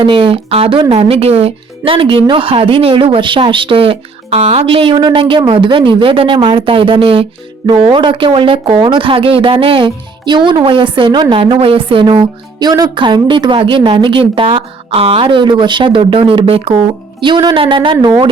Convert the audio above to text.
ಅದು ನನಗಿನ್ನೂ 17 ವರ್ಷ ಅಷ್ಟೇ. ಆಗ್ಲೇ ಇವನು ನಂಗೆ ಮದುವೆ ನಿವೇದನೆ ಮಾಡ್ತಾ ಇದ್ದಾನೆ. ನೋಡೋಕೆ ಒಳ್ಳೆ ಕೋಣದ ಹಾಗೆ ಇದ್ದಾನೆ. ಇವನ್ ವಯಸ್ಸೇನು, ನನ್ನ ವಯಸ್ಸೇನು? ಇವನು ಖಂಡಿತವಾಗಿ ನನಗಿಂತ 6-7 ವರ್ಷ ದೊಡ್ಡವನಿರ್ಬೇಕು. ಇವನು ನನ್ನನ್ನ ನೋಡಿ.